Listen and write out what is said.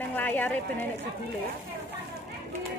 Nang layare ben enek judule.